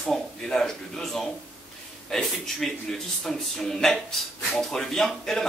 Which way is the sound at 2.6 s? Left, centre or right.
Centre.